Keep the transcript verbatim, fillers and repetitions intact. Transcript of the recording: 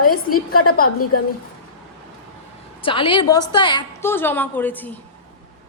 Slip কাটা public আমি। চালের বস্তা এত জমা করেছি।